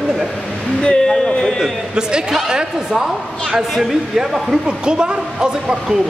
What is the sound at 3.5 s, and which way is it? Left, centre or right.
Speech, centre.